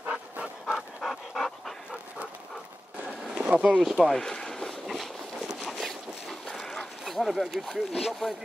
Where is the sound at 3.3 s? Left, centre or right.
Right.